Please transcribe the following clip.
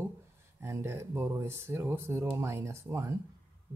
And borrow is 0, 0 minus 1.